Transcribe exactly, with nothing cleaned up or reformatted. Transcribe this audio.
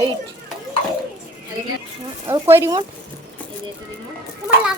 কই রিমোট? এই যে এটা রিমোট।